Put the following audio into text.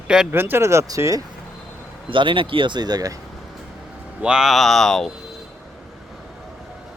একটা অ্যাডভেঞ্চারে যাচ্ছি, জানি না কি আছে এই জায়গায়। ওয়াও।